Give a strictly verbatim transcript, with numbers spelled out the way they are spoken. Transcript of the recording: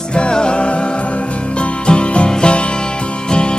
Sky.